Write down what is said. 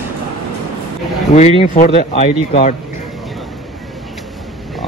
Waiting for the ID card.